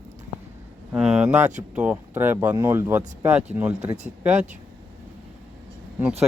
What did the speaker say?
Начебто треба 0,25 і 0,35. Ну, це,